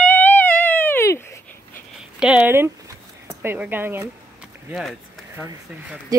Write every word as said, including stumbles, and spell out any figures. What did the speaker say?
Dun. Wait, we're going in. Yeah, it's time to sing.